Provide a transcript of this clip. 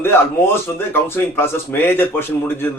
வந்து ஆல்மோஸ்ட் வந்து counselling process major portion முடிஞ்சது.